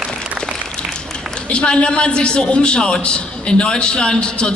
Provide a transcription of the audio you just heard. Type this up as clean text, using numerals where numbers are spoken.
Ich meine, wenn man sich so umschaut in Deutschland zur